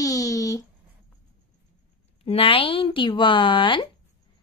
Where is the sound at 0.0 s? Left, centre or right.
Centre.